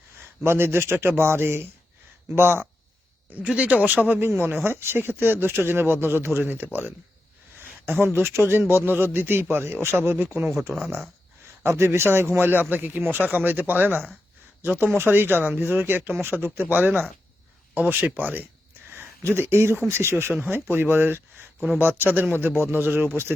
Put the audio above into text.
বা নির্দিষ্ট একটা বারে, বা যদি এটা অস্বাভাবিক মনে হয়, সেক্ষেত্রে দুষ্ট জিনের বদনজর ধরে নিতে পারেন। এখন দুষ্ট জিন বদনজর দিতেই পারে, অস্বাভাবিক কোনো ঘটনা না। আপনি বিছানায় ঘুমাইলে আপনাকে কি মশা কামড়াইতে পারে না? যত মশারই টানান, ভিতরে কি একটা মশা ঢুকতে পারে না? অবশ্যই পারে। যদি এইরকম সিচুয়েশন হয়, পরিবারের কোনো বাচ্চাদের মধ্যে বদনজরের উপস্থিতি।